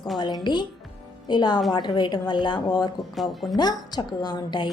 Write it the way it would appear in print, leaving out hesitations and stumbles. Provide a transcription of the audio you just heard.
కోవాలండి. ఇలా వాటర్ వేయటం వల్ల ఓవర్ కుక్ అవ్వకుండా చక్కగా ఉంటాయి.